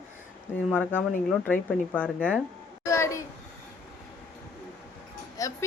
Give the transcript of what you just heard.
மறக்காமல் நீங்களும் ட்ரை பண்ணி பாருங்கள்.